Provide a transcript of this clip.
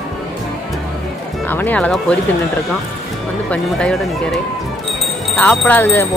அவனே அழகாக பொறி தின்னுட்டு இருக்கான். வந்து பஞ்சு மிட்டாயோட நிற்கிறாரு. சாப்பிடாது.